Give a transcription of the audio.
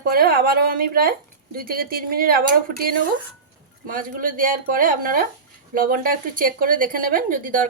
পরে আবারও আমি প্রায় 2 থেকে 3 মিনিট আবারও ফুটিয়ে নেব। মাছগুলো দেওয়ার পরে আপনারা লবণটা একটু চেক করে দেখে নেবেন, যদি দরকার।